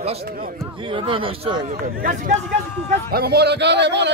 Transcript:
Jebem još sve, jebem. Gazi, gazi, gazi tu, gazi. Ajmo, mora, Gale, mora.